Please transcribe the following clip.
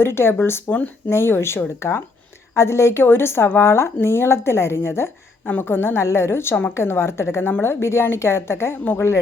1 table spoon നെയ്യ് ഒഴിച്ചു കൊടുക്കാം. അതിലേക്ക് ഒരു സവാള നീളത്തിലരിഞ്ഞത് നമുക്കൊന്ന് നല്ലൊരു ചുമക്കൊന്ന് വറുത്തെടുക്കാം. നമ്മൾ ബിരിയാണിക്കകത്തൊക്കെ മുകളിൽ.